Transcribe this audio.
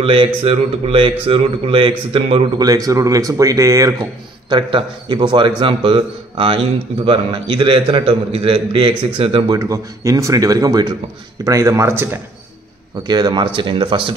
X, ரூட்டுக்குள்ளே X, ரூட்டுக்குள்ளே X, திரும்ப ரூட்டுக்குள்ளே X, ரூட்டுக்குள்ளே X போயிட்டே இருக்கும். கரெக்டாக? இப்போ ஃபார் எக்ஸாம்பிள் இப்போ பாருங்களேன், இதில் எத்தனை டேர்ம் இருக்குது? இதில் இப்படியே எக்ஸ் எக்ஸ் எத்தனை போயிட்டுருக்கோம்? இன்ஃபினிட்டி வரைக்கும் போயிட்டுருக்கோம். இப்போ நான் இதை மறைச்சிட்டேன். ஓகே, இதை மறைச்சிட்டேன். இந்த ஃபஸ்ட்டு.